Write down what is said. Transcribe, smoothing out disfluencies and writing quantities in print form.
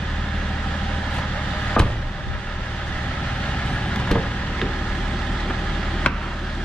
(no speech)